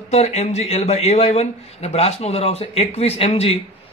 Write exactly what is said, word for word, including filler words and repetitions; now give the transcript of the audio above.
સત્તર mg L by A Y one અને બ્રાસનો વધારો આવશે એકવીસ એમજી.